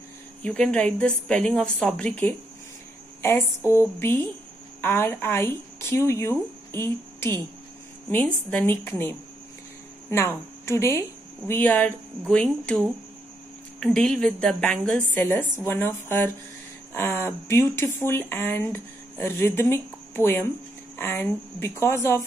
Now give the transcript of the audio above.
You can write the spelling of sobriquet, S-O-B-R-I-Q-U-E-T, means the nickname. Now, today we are going to deal with the Bangle Sellers, one of her beautiful and rhythmic poem, and because of